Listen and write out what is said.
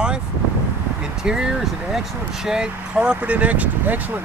Interior is in excellent shape, carpet in excellent